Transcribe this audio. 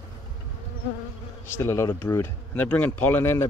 Still a lot of brood. And they're bringing pollen in, they're